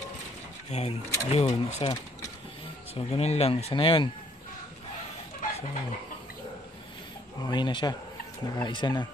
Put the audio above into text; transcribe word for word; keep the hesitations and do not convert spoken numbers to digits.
Ayan, ayun, isa. So, ganun lang. Isa na yun. So, okay na siya. Nakaisa na.